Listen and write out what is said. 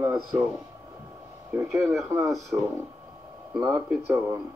לאסור. אם כן, איך נאסור? מה הפתרון?